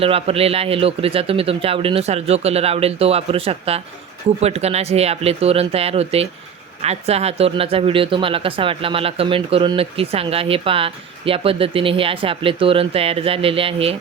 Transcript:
वापरलेला आहे लोकरीचा. तुम्ही तुमच्या आवडीनुसार जो कलर आवडेल तो वापरू शकता. खूप पटकन असे हे आपले तोरण तयार होते. आजचा हा तोरणाचा व्हिडिओ तुम्हाला कसा वाटला मला कमेंट करून नक्की सांगा. हे पहा, या पद्धतीने हे असे आपले तोरण तयार झालेले आहे.